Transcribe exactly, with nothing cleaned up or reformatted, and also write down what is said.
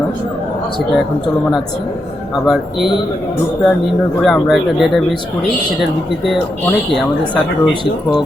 সেটা এখন চলমান আছে। আবার এই গ্রুপটা নির্ণয় করে আমরা একটা ডেটাবেস করি, সেটার ভিত্তিতে অনেকে আমাদের ছাত্র, শিক্ষক।